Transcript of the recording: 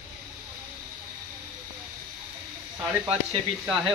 5.5-6 feet का है।